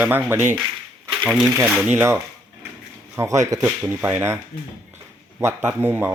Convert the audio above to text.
มัน บัดนี้เฮายิงแผ่นตัวนี้แล้ว เฮาค่อยกระเถิบตัวนี้ไปนะ วัดตัดมุมเอา